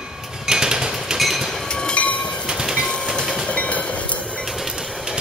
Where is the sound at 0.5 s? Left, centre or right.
Centre.